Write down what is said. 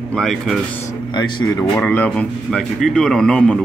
Like, cause actually the water level, like if you do it on normal, the